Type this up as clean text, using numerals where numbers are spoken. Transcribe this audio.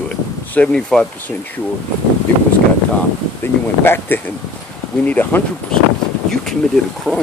It. 75% sure it was Ghatam. Then you went back to him. We need 100%. You committed a crime.